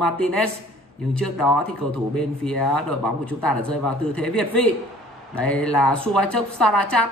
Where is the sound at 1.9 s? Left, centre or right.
Centre.